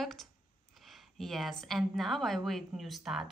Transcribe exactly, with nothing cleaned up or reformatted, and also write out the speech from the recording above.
Yes, and now I wait new start.